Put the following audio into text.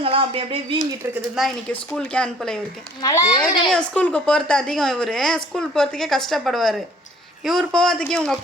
அப்படி அப்படியே வீங்கிட்டு இருக்குது தான். இன்னைக்கு ஸ்கூலுக்கே அனுப்பலை இவருக்கு. ஏற்கனவே ஸ்கூலுக்கு போகிறது அதிகம். இவர் ஸ்கூல் போகிறதுக்கே கஷ்டப்படுவார். இவர் போகிறதுக்கே உங்கள்.